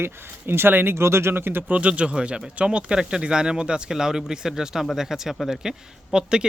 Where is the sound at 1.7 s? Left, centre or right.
Right.